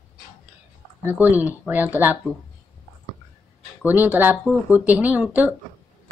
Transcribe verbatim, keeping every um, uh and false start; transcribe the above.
Warna kuning ni, wayar untuk lampu. Kuning untuk lampu, putih ni untuk.